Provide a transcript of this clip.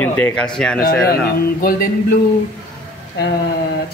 Yung decals niya, ano sir, ano? Yung golden blue,